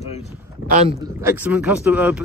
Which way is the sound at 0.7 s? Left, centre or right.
Right.